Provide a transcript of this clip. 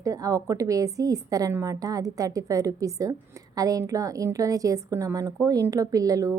ఆ ఒక్కటి వేసి ఇస్తారనమాట. అది 35 రూపీస్. అదే ఇంట్లోనే చేసుకున్నాం అనుకో, ఇంట్లో పిల్లలు.